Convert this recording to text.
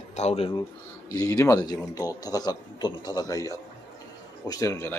倒れるギリギリまで自分との戦いをしてるんじゃない。